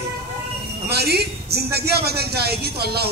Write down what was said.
हमारी जिंदगियां बदल जाएगी। तो अल्लाह।